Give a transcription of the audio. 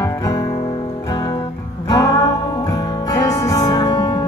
Why does the sun